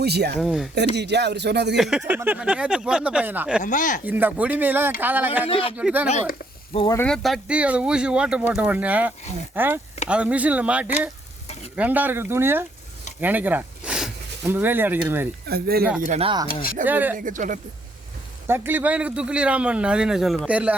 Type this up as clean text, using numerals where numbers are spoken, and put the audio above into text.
ஊசியா தெரிஞ்சுக்கிட்டியா? அவர் சொன்னதுக்கு இதுக்கு சம்பந்தமா நேத்து பிறந்த பையனா. ஆமா. இந்த குடிமையெல்லாம் என் காதால கேட்கலாம்னு சொல்லிட்டு தான் எனக்கு. இப்போ உடனே தட்டி அதை ஊசி ஓட்டை போட்ட உடனே அதை மிஷினில் மாட்டி ரெண்டாக இருக்கிற துணியை நினைக்கிறான். நம்ம வேலி அடைக்கிற மாதிரி. அது வேலி அடிக்கிறேனா? சரி. எங்க சொல்றது? தக்கிலி பையனுக்கு துக்கிலி ராமன், அது என்ன சொல்லுவேன்? தெரியல.